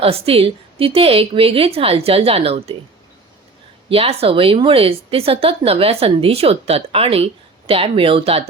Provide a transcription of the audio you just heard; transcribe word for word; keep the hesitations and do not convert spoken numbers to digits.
असतील तिथे एक वेगळीच हालचाल जाणवते. या सवयीमुळेच ते सतत नव्या संधी शोधतात आणि त्या मिळवतात.